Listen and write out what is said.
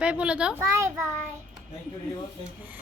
Bye বলে দাও। Bye bye.